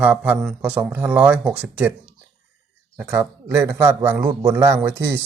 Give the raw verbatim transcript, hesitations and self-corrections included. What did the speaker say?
ภาพันธ์พศสองพันห้าร้อยหกสิบเจ็ด นะครับ เลขนคราชวางรูดบนล่างไว้ที่